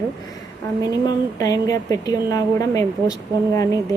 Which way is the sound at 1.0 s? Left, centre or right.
Centre.